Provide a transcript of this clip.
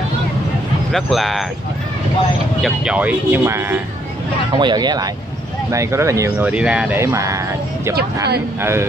Rất là chật chội nhưng mà không bao giờ ghé lại. Đây có rất là nhiều người đi ra để mà chụp ảnh. Ừ.